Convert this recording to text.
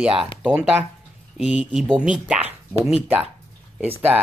Tonta y vomita, vomita. Esta.